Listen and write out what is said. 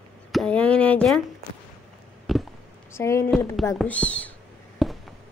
Nah, yang ini aja. Saya ini lebih bagus.